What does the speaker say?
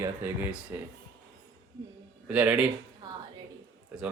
થઈ ગઈ છે. પૂજા, રેડી? હા, રેડી. તો.